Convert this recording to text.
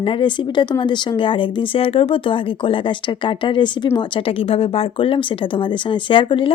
রান্নার রেসিপিটা তোমাদের সঙ্গে আরেকদিন শেয়ার করবো। তো আগে কলা গাছটার কাটার রেসিপি, মোচাটা কীভাবে বার করলাম সেটা তোমাদের সঙ্গে শেয়ার করে নিলাম।